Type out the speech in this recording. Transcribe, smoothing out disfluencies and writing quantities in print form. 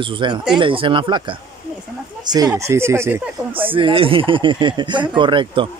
Azucena. Y le dicen la flaca. Le dicen la flaca. Sí. Sí, correcto.